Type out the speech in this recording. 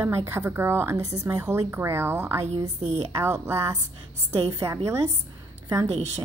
My CoverGirl, and this is my Holy Grail. I use the Outlast Stay Fabulous foundation.